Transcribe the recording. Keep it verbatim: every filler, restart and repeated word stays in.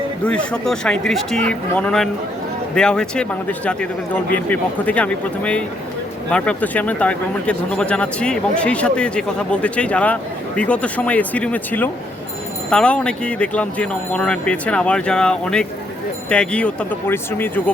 দুইশত সাঁইত্রিশটি মনোনয়ন দেওয়া হয়েছে বাংলাদেশ জাতীয়তাবাদী দল বিএনপির পক্ষ থেকে। আমি প্রথমেই ভারপ্রাপ্ত চেয়ারম্যান তারেক রহমানকে ধন্যবাদ জানাচ্ছি এবং সেই সাথে যে কথা বলতে চাই, যারা বিগত সময় এসি রুমে ছিল তারাও অনেকেই দেখলাম যে মনোনয়ন পেয়েছেন। আবার যারা অনেক ত্যাগী, অত্যন্ত পরিশ্রমী, যুগ।